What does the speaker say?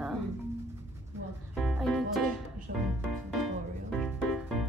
I need to Some tutorial.